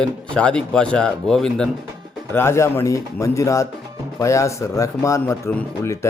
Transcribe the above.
ஷாதிக் பாஷா, கோவிந்தன், ராஜாமணி, மஞ்சுநாத், ஃபயாஸ், ரஹ்மான் மற்றும் உள்ளிட்ட.